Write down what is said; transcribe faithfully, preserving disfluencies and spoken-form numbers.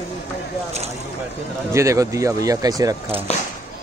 ये देखो दिया भैया कैसे रखा है।